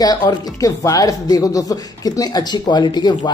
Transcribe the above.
और इसके वायर्स देखो दोस्तों, कितनी अच्छी क्वालिटी के।